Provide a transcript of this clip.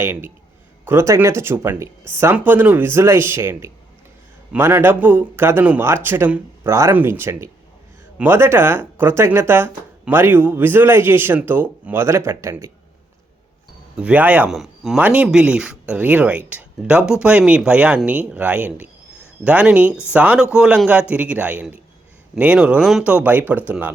రాయండి. కృతజ్ఞత చూపండి. సంపదను విజువలైజ్ చేయండి. మన డబ్బు కథను మార్చడం ప్రారంభించండి. మొదట కృతజ్ఞత మరియు విజువలైజేషన్తో మొదలు పెట్టండి. వ్యాయామం: money belief rewrite. డబ్బుపై మీ భయాన్ని రాయండి. దానిని సానుకూలంగా తిరిగి రాయండి. నేను రుణంతో భయపడుతున్నాను.